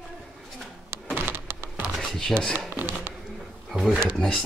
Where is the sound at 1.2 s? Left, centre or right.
Right.